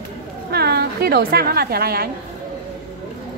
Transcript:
Mà khi đổi sang nó là thẻ này à anh?